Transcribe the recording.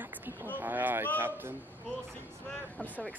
People. Aye, aye, Captain. 4 seats left. I'm so excited.